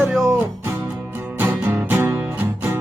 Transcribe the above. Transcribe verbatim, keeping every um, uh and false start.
Yok.